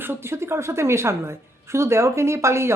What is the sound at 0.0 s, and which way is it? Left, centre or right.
Speech, right.